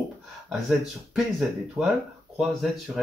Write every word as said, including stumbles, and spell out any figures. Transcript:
À Z sur P Z étoile croix Z sur